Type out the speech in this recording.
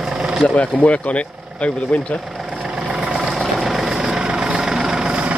So that way I can work on it over the winter.